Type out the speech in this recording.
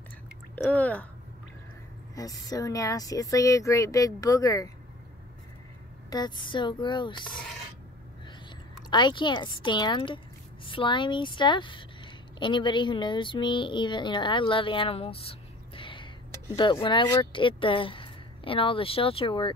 Ugh. That's so nasty. It's like a great big booger. That's so gross. I can't stand slimy stuff. Anybody who knows me, even, you know, I love animals. But when I worked in all the shelter work,